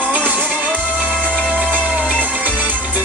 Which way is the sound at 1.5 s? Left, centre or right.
Right.